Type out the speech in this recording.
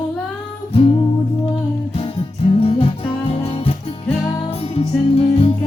แล้วพูดว่าเธอหลับตาแล้วก็เข้าถึงฉันเหมือนกัน